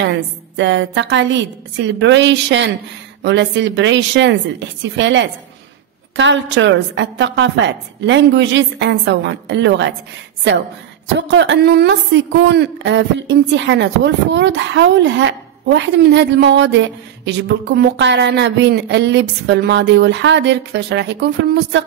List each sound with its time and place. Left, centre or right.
0.0 s a woman's voice: right
11.1 s a woman's voice: right